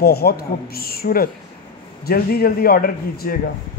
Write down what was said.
बहुत खूबसूरत, जल्दी जल्दी ऑर्डर कीजिएगा।